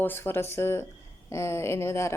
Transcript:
Phosphorus എന്നിവ ധാരാളം.